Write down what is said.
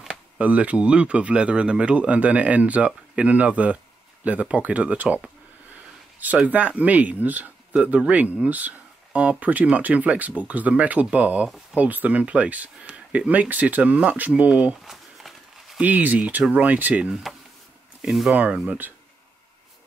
A little loop of leather in the middle, and then it ends up in another leather pocket at the top. So that means that the rings are pretty much inflexible because the metal bar holds them in place. It makes it a much more easy to write in environment.